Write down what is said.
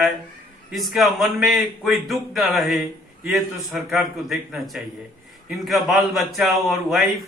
इसका मन में कोई दुख ना रहे, ये तो सरकार को देखना चाहिए। इनका बाल बच्चा और वाइफ।